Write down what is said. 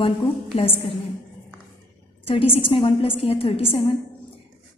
1 को प्लस करना है। 36 में 1 प्लस किया 37।